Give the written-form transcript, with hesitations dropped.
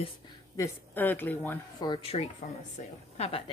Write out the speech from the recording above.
This ugly one for a treat for myself. How about that?